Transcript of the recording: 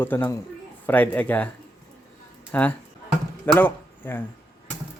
Luto ng fried egg ha. Ha? Dalawa. Yan.